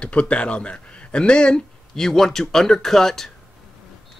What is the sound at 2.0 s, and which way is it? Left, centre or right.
Speech, centre.